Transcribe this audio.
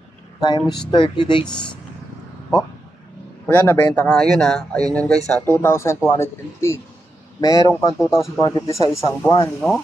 Times 30 days. Oh, kuya, nabenta nga yun ha. Ayun yun guys ha, 2,250. Meron kang 2,250 sa isang buwan, no?